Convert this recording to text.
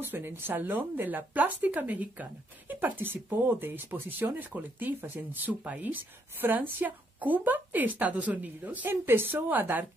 En el Salón de la Plástica Mexicana y participó de exposiciones colectivas en su país, Francia, Cuba y Estados Unidos. Empezó a dar